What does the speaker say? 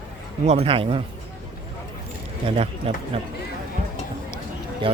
งัวมันหายมั้ง เดี๋ยวเดี๋ยวเดี๋ยวเดี๋ยว